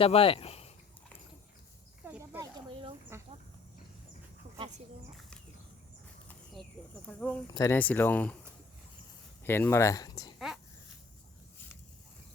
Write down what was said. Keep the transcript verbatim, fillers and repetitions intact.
จับไว้ จะไปจะไปลง ใส่เกือบกระลุง ใส่ในสิลง เห็นบ่ล่ะ อะ